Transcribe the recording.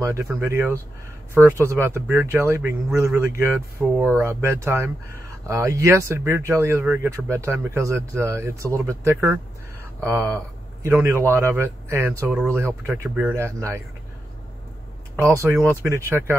My different videos. First was about the beard jelly being really, really good for bedtime. Yes, the beard jelly is very good for bedtime because it's a little bit thicker. You don't need a lot of it, and so it'll really help protect your beard at night. Also, he wants me to check